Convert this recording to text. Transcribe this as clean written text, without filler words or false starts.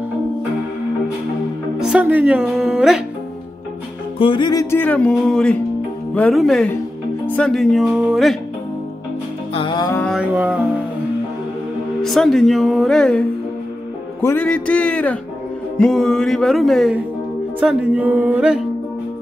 Sandinyore kuriritira mhuri varume, sandinyore, aiwa, sandinyore kuriritira mhuri varume, sandinyore.